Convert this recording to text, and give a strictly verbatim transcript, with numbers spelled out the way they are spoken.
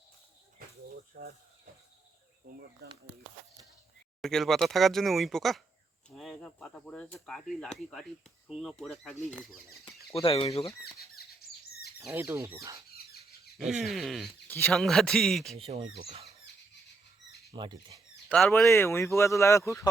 গোবর সার, কুমড়োর দাম এই। নারকেল পাতা থাকার জন্য উই পোকা। হ্যাঁ, এখানে পাতা পড়ে আছে, কাঠি লাঠি কাঠি শুকনো পড়ে থাকলেই উই পোকা লাগে। কোথায় উই পোকা? এই তো উই পোকা। কি সাংঘাতিক! এইসব উই পোকা মাটিতে। তারপরে উই পোকা তো লাগা খুব।